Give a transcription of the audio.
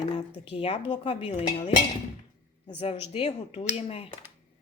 На такі яблука, білий налив. Завжди готуємо.